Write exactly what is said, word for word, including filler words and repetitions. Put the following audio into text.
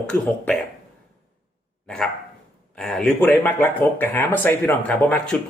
คือ หกแปด นะครับอ่าหรือผู้ใดมักลักหกก็หามาใส่พี่น้องครับบ่มักชุด